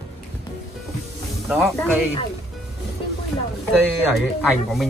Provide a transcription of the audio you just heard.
Đó, cây ảnh của mình.